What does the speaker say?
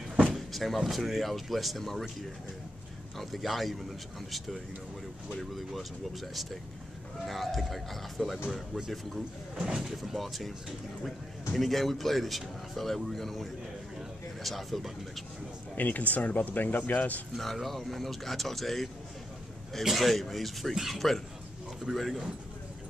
Same opportunity I was blessed in my rookie year, and I don't think I even understood, you know, what it really was and what was at stake. But now I think I feel like we're a different group, different ball team. You know, any game we play this year, I felt like we were going to win, and that's how I feel about the next one. Any concern about the banged up guys? Not at all, man. Those guys, I talked to Abe. Abe is Abe, man. He's a freak. He's a predator. He'll be ready to go.